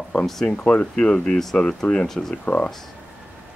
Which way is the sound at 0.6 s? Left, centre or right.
Left.